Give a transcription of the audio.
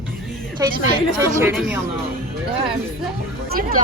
Çay içmeye, çay içiyoruz. Ne vermişse?